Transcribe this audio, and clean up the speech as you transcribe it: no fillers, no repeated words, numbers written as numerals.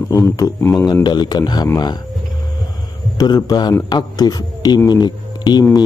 Untuk mengendalikan hama. Berbahan aktif.